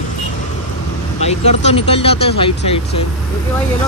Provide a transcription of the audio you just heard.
Biker तो निकल जाते हैं साइड साइड से, क्योंकि भाई ये लोग।